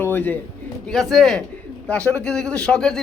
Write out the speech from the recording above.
ওই যে, ঠিক আছে। তা আসলে কিছু কিছু শখের।